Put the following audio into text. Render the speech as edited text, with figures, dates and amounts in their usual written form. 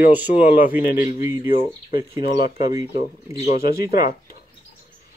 Dirò solo alla fine del video, per chi non l'ha capito, di cosa si tratta.